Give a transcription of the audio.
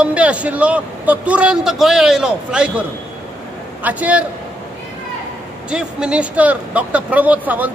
बॉम्बे आशिल्लो तो तुरंत गोंया आयलो फ्लाय करून. हाचेर chief minister doctor Pramod Sawant.